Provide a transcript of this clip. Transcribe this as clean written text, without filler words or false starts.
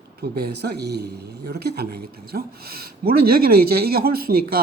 2배에서 2 이렇게 가능하겠다. 그죠? 물론 여기는 이제 이게 홀수니까.